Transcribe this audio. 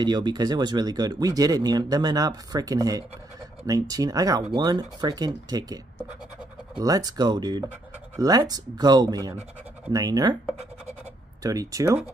Video because it was really good. We did it, man. The Monop freaking hit. 19. I got one freaking ticket. Let's go, dude. Let's go, man. Niner. 32.